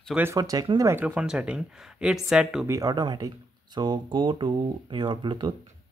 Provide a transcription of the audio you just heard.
So guys, for checking the microphone setting, it's set to be automatic. So go to your Bluetooth.